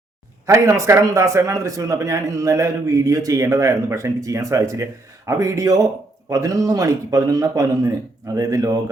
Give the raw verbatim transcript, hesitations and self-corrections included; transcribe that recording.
Hi, നമസ്കാരം. ദാസേട്ടനാണ് തൃശ്ശൂരിൽ നിന്ന്. അപ്പോൾ ഞാൻ ഇന്നലെ ഒരു വീഡിയോ ചെയ്യേണ്ടതായിരുന്നു, പക്ഷേ എനിക്ക് ചെയ്യാൻ സാധിച്ചില്ല. ആ വീഡിയോ പതിനൊന്ന് മണിക്ക്, പതിനൊന്ന് പതിനൊന്നിന്, അതായത് ലോക.